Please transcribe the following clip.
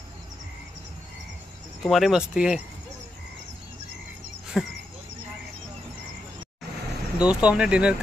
तुम्हारी मस्ती है। दोस्तों हमने डिनर।